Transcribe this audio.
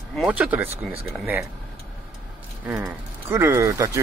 もうちょっとで着くんですけどね。うん。来る途中。